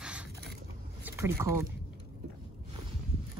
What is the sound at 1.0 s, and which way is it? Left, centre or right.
Boat, centre.